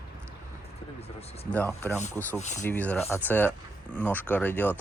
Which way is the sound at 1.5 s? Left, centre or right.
Centre.